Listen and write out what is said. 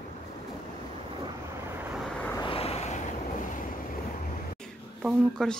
Полно корзин.